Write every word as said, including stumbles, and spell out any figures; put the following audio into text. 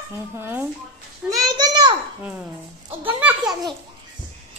Mm-hmm. Naigalo. Mm. Gana.